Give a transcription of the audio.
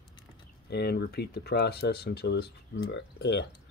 And repeat the process until this.